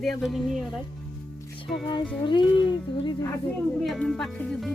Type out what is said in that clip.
সবাই ধরি ধরি ধরি।